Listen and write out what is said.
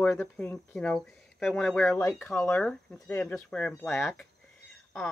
Or the pink, you know, if I want to wear a light color. And today I'm just wearing black.